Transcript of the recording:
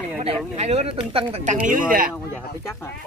Hai đứa nó tưng tưng tưng tưng dưới kìa. Không giờ chắc à.